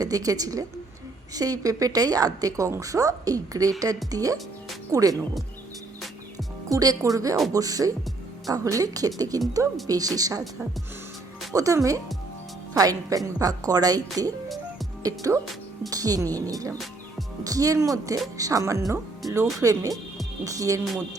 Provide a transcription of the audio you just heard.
দেখেছিলে, সেই পেঁপেটাই অর্ধেক অংশ এই গ্রেটার দিয়ে কুড়ে নেব। কুড়ে করবে অবশ্যই, তাহলে খেতে কিন্তু বেশি স্বাদ হয়। প্রথমে ফ্রাইং প্যান বা কড়াইতে একটু ঘি নিয়ে নিলাম। ঘিয়ের মধ্যে সামান্য লো ফ্লেমে ঘিয়ের মধ্যে।